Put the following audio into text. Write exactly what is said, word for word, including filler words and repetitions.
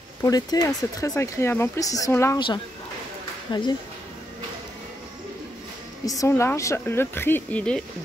Pour l'été, hein, c'est très agréable. En plus, ils sont larges. Voyez? Ils sont larges. Le prix, il est